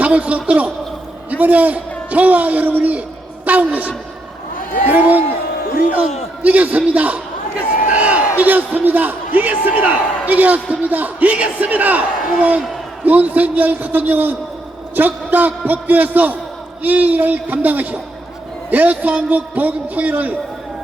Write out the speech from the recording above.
잡을 수 없도록 이번에 저와 여러분이 싸운 것입니다. 여러분, 우리는 이겼습니다. 이겼습니다. 이겼습니다. 이겼습니다. 이겼습니다. 여러분, 윤석열 대통령은 즉각 복귀해서 이 일을 감당하시오. 예수한국 복음 통일을.